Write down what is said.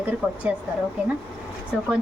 దగ్గరకు వచ్చేస్తారు, ఓకేనా? సో కొంచెం.